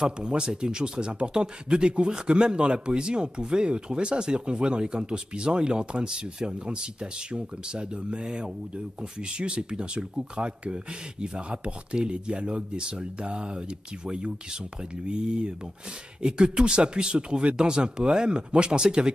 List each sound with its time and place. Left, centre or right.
0.0 s speech: right